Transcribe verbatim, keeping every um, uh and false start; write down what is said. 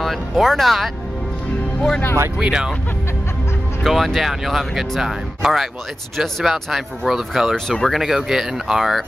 Or not. Or not. Like we don't. Go on down, you'll have a good time. All right, well, it's just about time for World of Color, so we're gonna go get in our